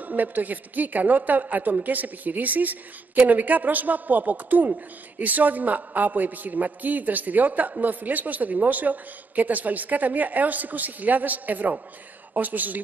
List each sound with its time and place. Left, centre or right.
0.0 s a woman's voice: right